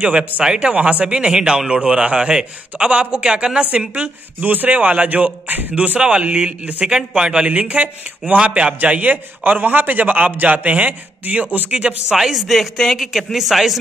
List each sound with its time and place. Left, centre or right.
0.6 s a man's voice: right
1.0 s a man's voice: right
5.8 s speech: right
6.9 s a man's voice: centre
7.4 s a man's voice: right
8.8 s a man's voice: right
12.1 s speech: centre